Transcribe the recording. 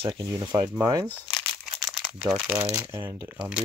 Second Unified Minds, Darkrai and Umbreon.